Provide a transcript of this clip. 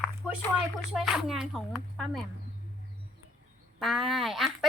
ผู้ช่วยทำงานของป้าแหม่ม ไปอ่ะไป